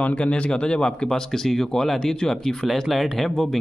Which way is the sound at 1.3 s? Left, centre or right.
Centre.